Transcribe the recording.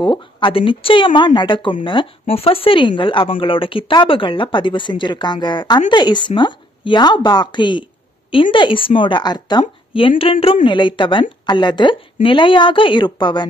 அது நிச்சயமா நடக்கும்னு முஃபஸ்ஸிரீன்கள் அவங்களோட கிதாபுகள்ல பதிவு செஞ்சிருக்காங்க. அந்த இஸ்ம யா பாக்கி. இந்த இஸ்மோட அர்த்தம் என்றென்றும் நிலைத்தவன் அல்லது நிலையாக இருப்பவன்.